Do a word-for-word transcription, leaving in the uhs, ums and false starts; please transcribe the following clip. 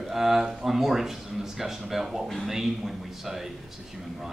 Uh, I'm more interested in discussion about what we mean when we say it's a human right.